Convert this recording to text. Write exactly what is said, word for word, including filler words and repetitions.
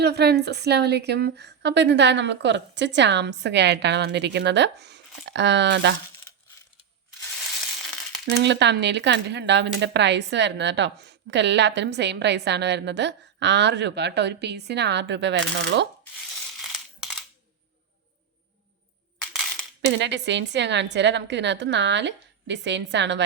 Hello friends, അസ്സലാമു അലൈക്കും. അപ്പോൾ ഇന്ന് നമ്മൾ കുറച്ച് ചാംസ് ഒക്കെ ആയിട്ടാണ് വന്നിരിക്കുന്നത്. അതാ നിങ്ങൾ തമ്മിൽ കണ്ടിട്ടുണ്ടാവും ഇതിന്റെ പ്രൈസ് വരുന്നത് കേട്ടോ. നമുക്ക് എല്ലാത്തിനും സെയിം പ്രൈസാണ് വരുന്നത്, ആറ് രൂപ കേട്ടോ. ഒരു പീസിന് ആറ് രൂപ വരുന്നുള്ളൂ. അപ്പോൾ ഇതിന്റെ ഡിസൈൻസ് ഞാൻ കാണിച്ചു തരാം. നമുക്ക് ഇതിനകത്ത് നാല് ഡിസൈൻസാണ്.